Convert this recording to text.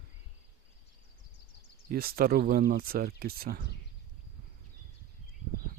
І старовинна церквиця.